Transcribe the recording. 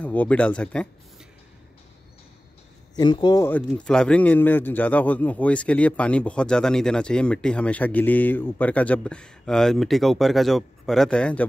वो भी डाल सकते हैं। इनको फ्लावरिंग इनमें ज़्यादा हो इसके लिए पानी बहुत ज़्यादा नहीं देना चाहिए। मिट्टी हमेशा गीली, ऊपर का जब मिट्टी का ऊपर का जो परत है जब